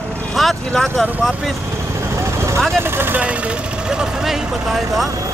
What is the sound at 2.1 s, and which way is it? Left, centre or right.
Vehicle, right.